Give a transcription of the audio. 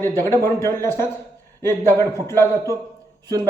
दगडं भरून ठेवलेले असतात. एक दगड फुटला जातो. सुनबाई.